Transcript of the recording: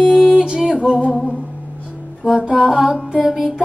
虹を渡ってみた。